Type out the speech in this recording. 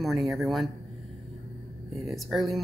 Morning, everyone. It is early.